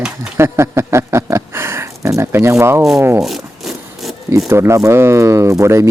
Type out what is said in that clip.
นั่นน่ะ ก็ยังเว้า อีตนลาว บ่ได้ม